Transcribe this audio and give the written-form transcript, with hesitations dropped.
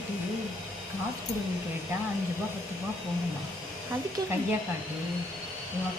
காசு கொடுன்னு கேட்டால் 5 ரூபா 10 ரூபா போடலாம். அதுக்கு கையை காட்டு. உனக்கு.